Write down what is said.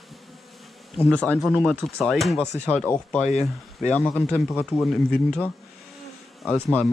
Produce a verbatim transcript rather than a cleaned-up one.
Um das einfach nur mal zu zeigen, was ich halt auch bei wärmeren Temperaturen im Winter als mal